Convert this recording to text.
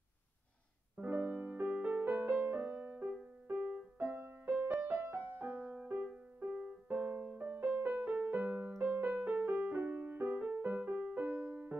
(no speech)